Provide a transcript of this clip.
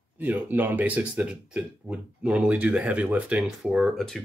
You know, non-basics that would normally do the heavy lifting for a two